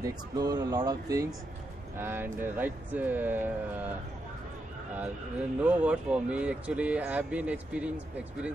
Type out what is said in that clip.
They explore a lot of things and right, no word for me. Actually, I have been experiencing.